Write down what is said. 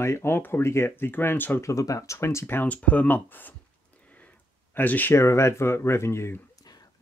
I'll probably get the grand total of about £20 per month as a share of advert revenue.